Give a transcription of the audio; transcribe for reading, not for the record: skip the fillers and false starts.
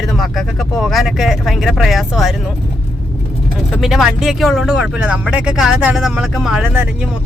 മക്കൾക്കൊക്കെ പോകാനൊക്കെ ഭയങ്കര പ്രയാസമായിരുന്നു. ഇപ്പം പിന്നെ വണ്ടിയൊക്കെ ഉള്ളതുകൊണ്ട് കുഴപ്പമില്ല. നമ്മുടെയൊക്കെ കാലത്താണ് നമ്മളൊക്കെ മഴ നനഞ്ഞ്.